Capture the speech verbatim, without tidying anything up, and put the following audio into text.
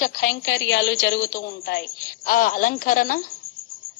కైంకర్యాలు జరుగుతూ ఉంటాయి. ఆ అలంకరణ.